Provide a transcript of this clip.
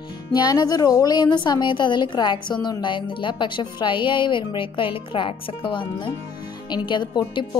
ഞാനത് റോൾ ചെയ്യുന്ന സമയത്ത് അതിൽ ക്രാക്സ് ഒന്നും ഉണ്ടായിരുന്നില്ല. പക്ഷെ ഫ്രൈ ആയി വരുമ്പോഴേക്കും അതിൽ ക്രാക്സ് ഒക്കെ വന്ന് എനിക്കത് പൊട്ടിപ്പോ.